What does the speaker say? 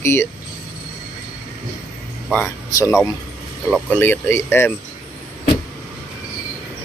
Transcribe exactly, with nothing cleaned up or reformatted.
គៀបាទសនំក្លុកកលៀតអីអែម។